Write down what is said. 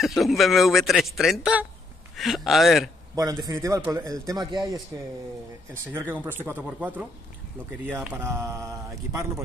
¿Es un BMW 330? A ver. Bueno, en definitiva, el tema que hay es que el señor que compró este 4x4 lo quería para equiparlo, porque